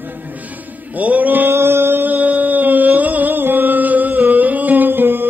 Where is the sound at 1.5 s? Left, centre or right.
Right.